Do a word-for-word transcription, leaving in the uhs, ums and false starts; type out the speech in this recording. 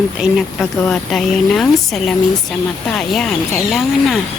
Ay nagpagawa tayo ng salamin sa mata. Yan, kailangan na.